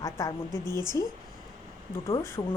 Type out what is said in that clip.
আর তার মধ্যে দিয়েছি দুটো শুকনো।